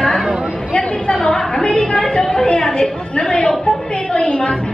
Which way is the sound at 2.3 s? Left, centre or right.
Left.